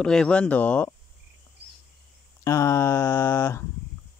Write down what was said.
Raven tu.